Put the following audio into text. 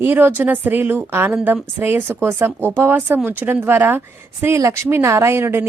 ఈ రోజున స్త్రీలు ఆనందం, శ్రేయస్సు కోసం ఉపవాసం ఉంచడం ద్వారా శ్రీ లక్ష్మీనారాయణుడిని